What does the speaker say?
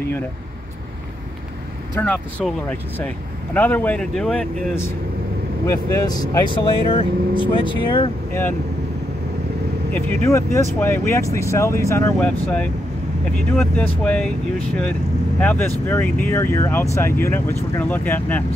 Unit. Turn off the solar, I should say. Another way to do it is with this isolator switch here. And if you do it this way, we actually sell these on our website. If you do it this way, you should have this very near your outside unit, which we're going to look at next.